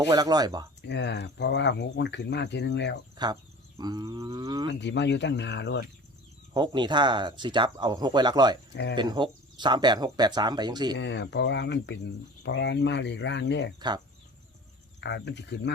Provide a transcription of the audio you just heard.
6ไว้หลักร้อยบ่ เออเพราะว่าหกมันขึ้นมาทีนึงแล้ว ครับ มันสิมาอยู่ตั้งหน้ารถ หกนี่ถ้าสิจับเอาหกไว้หลักร้อย เออ เป็น638 683ไปจังซี่ เออเพราะว่ามันมาเลขล่างเนี่ย ครับ อาจมันสิขึ้นมา